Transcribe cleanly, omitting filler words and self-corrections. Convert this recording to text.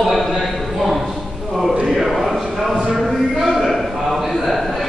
About the next performance. Oh dear, why don't you tell us everything you know then? I'll do that.